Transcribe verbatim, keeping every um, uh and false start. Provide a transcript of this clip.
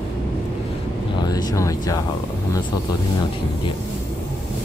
那我就先回家好了。他们说昨天有停电。